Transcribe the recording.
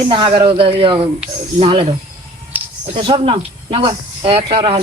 না হাগার না হলে তো এটা সব না না একটা।